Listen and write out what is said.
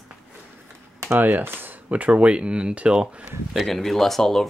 Oh yes, which we're waiting until they're going to be less all over.